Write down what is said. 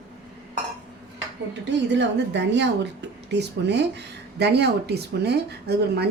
போட்டுட்டு இதில் வந்து தனியா ஒரு டீஸ்பூனு, அது ஒரு.